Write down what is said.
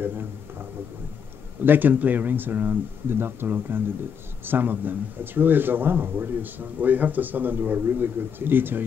Get in, probably. They can play rings around the doctoral candidates. Some of them. It's really a dilemma. Where do you send? Well, you have to send them to a really good teacher. Teacher.